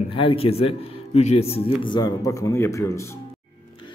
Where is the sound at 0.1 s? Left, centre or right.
Left.